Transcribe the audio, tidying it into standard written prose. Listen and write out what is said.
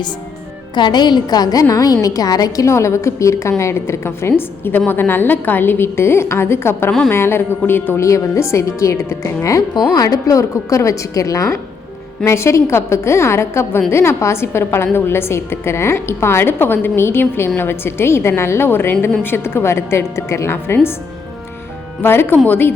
கடையலுக்காக நான் இன்றைக்கி 1/2 கிலோ அளவுக்கு பீர்க்கங்காய் எடுத்திருக்கேன் ஃப்ரெண்ட்ஸ். இதை நல்லா கழுவிட்டு அதுக்கப்புறமா மேலே இருக்கக்கூடிய தொலியை வந்து செதுக்கி எடுத்துக்கோங்க. இப்போது அடுப்பில் ஒரு குக்கர் வச்சுக்கிடலாம். மெஷரிங் கப்புக்கு 1/2 கப் வந்து நான் பாசிப்பருப்பு அளந்து உள்ளே சேர்த்துக்கிறேன். இப்போ அடுப்பை வந்து மீடியம் ஃப்ளேமில் வச்சுட்டு இதை நல்லா ஒரு 2 நிமிஷத்துக்கு வறுத்து எடுத்துக்கிடலாம் ஃப்ரெண்ட்ஸ். வறுக்கும்போது.